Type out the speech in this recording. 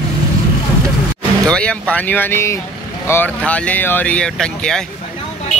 तो भाई हम पानी वानी और थाले और ये टंकी है।